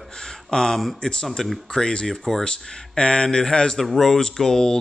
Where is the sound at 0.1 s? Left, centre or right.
Centre.